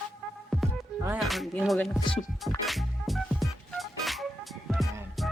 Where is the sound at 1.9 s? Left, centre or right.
Centre.